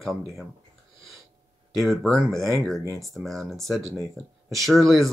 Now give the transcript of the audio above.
come to him. David burned with anger against the man and said to Nathan, "As surely as